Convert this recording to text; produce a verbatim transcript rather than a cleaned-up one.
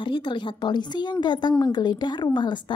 Terlihat polisi yang datang menggeledah rumah Lestari.